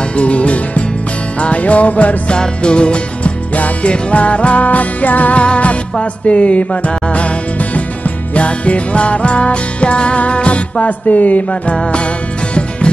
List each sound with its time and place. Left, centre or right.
0.1 s music: left
2.3 s music: left
5.4 s music: left
10.9 s music: left
11.7 s music: left